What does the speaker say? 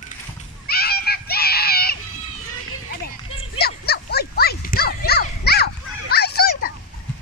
Ven aquí. A ver. No, no, uy, uy, no, no, no. ¡Ay, suelta!